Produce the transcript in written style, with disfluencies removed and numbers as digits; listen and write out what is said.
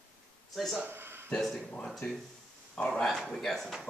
Say something. Testing 1, 2. All right, we got some.